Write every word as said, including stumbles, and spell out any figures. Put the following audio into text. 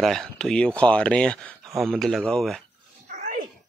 है तो ये उखाड़ रहे हैं, आमद लगा हुआ है।